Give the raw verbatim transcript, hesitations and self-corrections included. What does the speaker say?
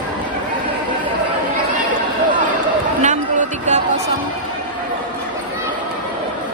Enam puluh tiga kosong.